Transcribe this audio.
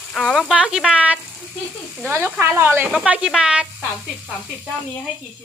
อ๋อปังปอกี่บาท เดี๋ยวลูกค้ารอเลยปังปอกี่บาท 30 30เจ้านี้ให้กี่ชิ้น